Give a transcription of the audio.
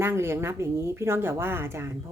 นั่งเรียงนับอย่างนี้ พี่น้องอย่าว่าอาจารย์